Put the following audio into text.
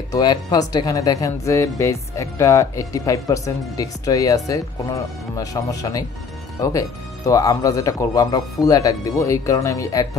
তো at first এখানে দেখেন যে বেস একটা 85% ডিস্ট্রয় আছে, কোনো সমস্যা নেই। ওকে, তো আমরা যেটা করব, আমরা ফুল অ্যাটাক দিব। এই কারণে আমি অ্যাট